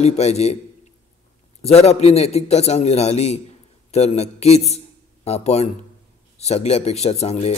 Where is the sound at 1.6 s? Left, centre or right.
Left.